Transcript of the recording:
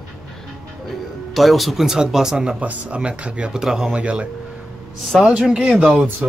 تۄہہِ اوسوٕ کُنہِ ساتہٕ باسان نہ بس اب میں تھک گیا، بہٕ ترٛاوہا وۄنۍ یَلَے؟ سہل چھُنہٕ کِہیٖنۍ داوٗد صٲب۔